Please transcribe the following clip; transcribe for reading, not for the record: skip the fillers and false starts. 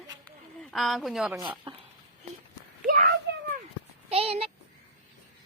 ആ കുഞ്ഞുറങ്ങുക.